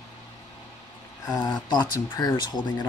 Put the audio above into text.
Thoughts and prayers holding it